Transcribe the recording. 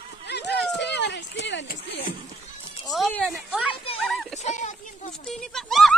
Steven, Steven, Steven. Steven. Çay atayım. Üstünü bak.